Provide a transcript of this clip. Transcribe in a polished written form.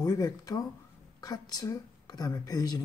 고유벡터, Katz, 그 다음에 Bayesian.